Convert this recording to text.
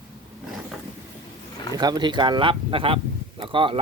นี่ครับวิธีการรับนะครับ แล้วก็